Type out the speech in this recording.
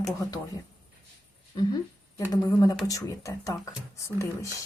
Поготові. Угу. Я думаю, ви мене почуєте. Так, судилище.